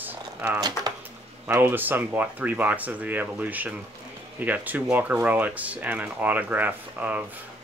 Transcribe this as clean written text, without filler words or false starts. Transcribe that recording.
My oldest son bought 3 boxes of the Evolution. He got 2 Walker Relics and an autograph of